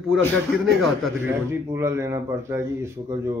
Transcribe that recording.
पूरा सेट कितने का आता है तकरीबन? सेट ही पूरा लेना पड़ता है जी। इस वक्त जो।